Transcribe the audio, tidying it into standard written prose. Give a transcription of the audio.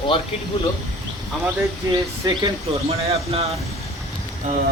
অর্কিডগুলো আমাদের যে second floor, মানে আপনার